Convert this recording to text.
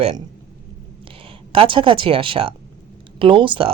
কাছাকাছি আসা, ক্লোজ।